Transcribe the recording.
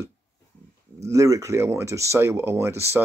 Lyrically, I wanted to say what I wanted to say.